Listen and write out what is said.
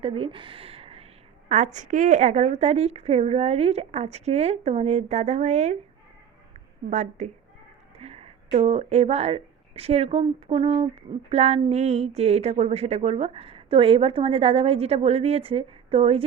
দিন। আজকে 11 তারিখ ফেব্রুয়ারির, আজকে তোমাদের দাদাভাইয়ের বার্থডে। তো এবার সেরকম কোনো প্ল্যান নেই যে এটা করবো সেটা করবো। তো এবার তোমাদের দাদাভাই যেটা বলে দিয়েছে, তো ওই যে।